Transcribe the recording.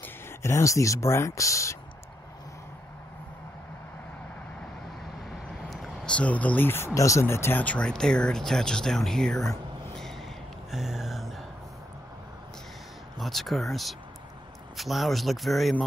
It has these bracts. So the leaf doesn't attach right there, it attaches down here. And lots of cars. Flowers look very